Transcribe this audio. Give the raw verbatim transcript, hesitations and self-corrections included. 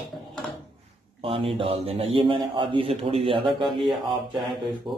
पानी डाल देना। ये मैंने आधी से थोड़ी ज्यादा कर लिया, आप चाहें तो इसको।